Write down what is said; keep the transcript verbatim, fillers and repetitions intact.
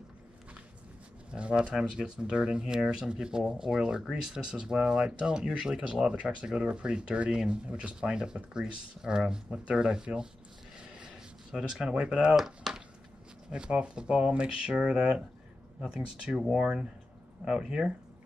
A lot of times you get some dirt in here. Some people oil or grease this as well. I don't usually, because a lot of the tracks I go to are pretty dirty and it would just bind up with grease or um, with dirt, I feel. So I just kind of wipe it out, wipe off the ball, make sure that nothing's too worn out here.